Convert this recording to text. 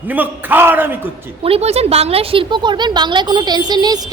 নিমক খারামি করছে। উনি বলছেন বাংলায় শিল্প করবেন, বাংলায় কোনো টেনশন নেই।